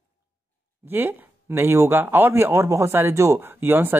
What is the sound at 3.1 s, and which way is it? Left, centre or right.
Speech, right.